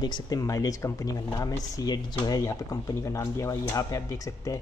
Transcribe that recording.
देख सकते हैं माइलेज कंपनी का नाम है, सीएट जो है यहाँ पे कंपनी का नाम दिया हुआ है। यहाँ पे आप देख सकते हैं।